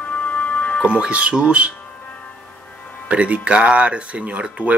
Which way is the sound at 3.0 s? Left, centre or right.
Right.